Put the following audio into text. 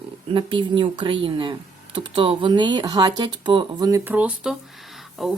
На півдні України. Тобто вони гатять, вони просто.